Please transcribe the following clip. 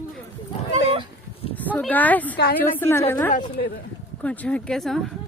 So guys, చూస్తున్నారు కదా, కొంచెం ఎక్కేసాం.